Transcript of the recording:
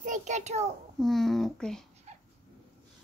Okay.